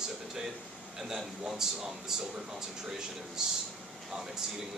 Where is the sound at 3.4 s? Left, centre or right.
Centre.